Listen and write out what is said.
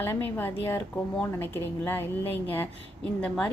பழமைவாதியாக இருக்கோமோன்னு நினைக்கிறீங்களா? இல்லைங்க. இந்த மாதிரி.